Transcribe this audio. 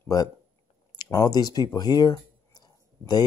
But all these people here, they